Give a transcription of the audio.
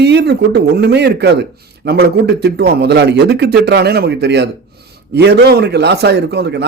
திடீர்னு கூட்டு ஒன்றுமே இருக்காது, நம்மளை கூட்டு திட்டுவான் முதலாளி. எதுக்கு திட்டுறானே நமக்கு தெரியாது. ஏதோ அவனுக்கு லாஸ் ஆகிருக்கும், அதுக்கு.